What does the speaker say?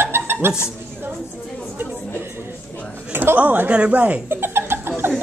What's... Oh, I got it right.